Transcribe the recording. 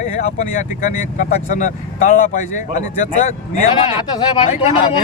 हे आपण या ठिकाणी कटाक्षानं टाळला पाहिजे आणि ज्याचं नियमाने आता साहेब आम्ही तोंडाने.